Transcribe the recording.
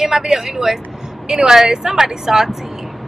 In my video anyways. Anyways, somebody salty.